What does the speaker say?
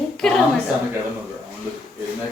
താമസിച്ചാണ് കിടന്നത്, അതുകൊണ്ട് എഴുന്നേൽക്കാൻ.